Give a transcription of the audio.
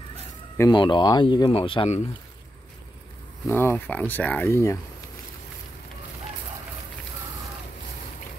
Cái màu đỏ với cái màu xanh nó phản xạ với nhau.